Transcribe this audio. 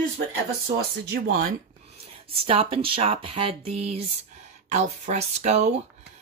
Use whatever sausage you want. Stop and Shop had these al fresco.